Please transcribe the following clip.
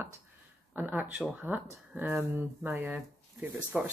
An actual hat. My favourite Scottish